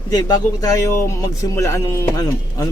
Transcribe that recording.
Hindi, bago tayo magsimula, anong